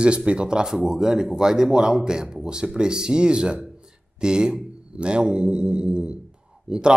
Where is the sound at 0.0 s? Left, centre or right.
Right.